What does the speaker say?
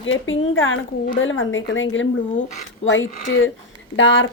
Pink ആണ് കൂടുതലും വന്നേക്കുന്നത്. എങ്കിലും blue, white, dark.